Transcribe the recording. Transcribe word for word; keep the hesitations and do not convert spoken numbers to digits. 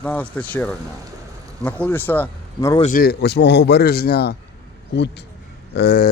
п'ятнадцяте червня. Знаходжуся на розі восьмого березня, кут. Е,